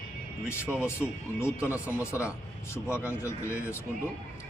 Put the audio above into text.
విశ్వవసు నూతన సంవత్సర శుభాకాంక్షలు తెలియజేసుకుంటూ.